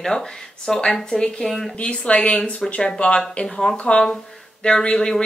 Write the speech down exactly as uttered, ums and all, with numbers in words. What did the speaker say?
You know? So I'm taking these leggings, which I bought in Hong Kong. They're really, really